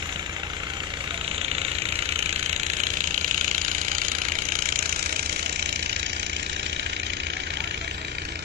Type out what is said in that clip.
(no speech)